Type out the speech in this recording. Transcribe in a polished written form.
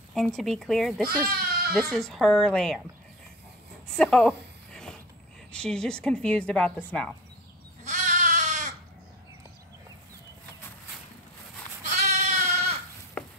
And to be clear, this is her lamb. So she's just confused about the smell.